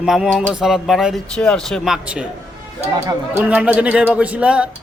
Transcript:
মামু অঙ্গ সালাদ বানাই দিচ্ছে আর সে মাখছে। কোন গানটা জানি গাইবা কইছিলা?